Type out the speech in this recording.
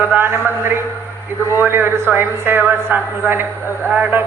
പ്രധാനമന്ത്രി ഇതുപോലെ ഒരു സ്വയം സേവ സംഘ.